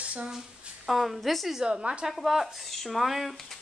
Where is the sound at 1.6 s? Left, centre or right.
Centre.